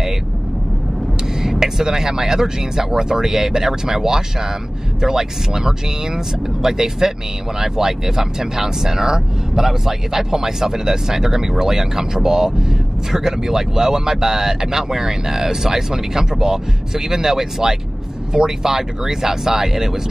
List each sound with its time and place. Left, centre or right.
1.4 s speech: centre